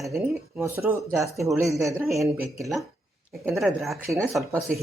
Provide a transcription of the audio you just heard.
ಇದ್ದೀನಿ. ಮೊಸರು ಜಾಸ್ತಿ ಹುಳಿ ಇಲ್ಲದೆ ಇದ್ದರೆ ಏನು ಬೇಕಿಲ್ಲ, ಯಾಕೆಂದರೆ ದ್ರಾಕ್ಷಿನೇ ಸ್ವಲ್ಪ ಸಿಹಿ.